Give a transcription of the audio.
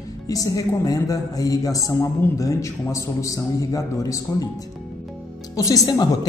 E se recomenda a irrigação abundante com a solução irrigadora escolhida. O sistema